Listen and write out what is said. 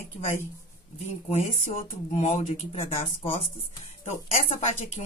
Que vai vir com esse outro molde aqui pra dar as costas. Então, essa parte aqui,